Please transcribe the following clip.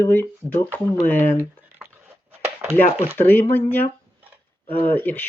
Документ для отримання, якщо